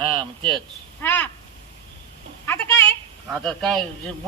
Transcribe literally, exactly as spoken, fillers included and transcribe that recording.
हा, मग तेच. हा, आता काय? आता काय जे.